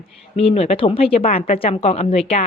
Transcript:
มีหน่วยปฐมพยาบาลประจำกองอำนวยการ